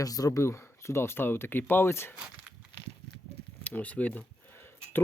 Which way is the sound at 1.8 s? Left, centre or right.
Left.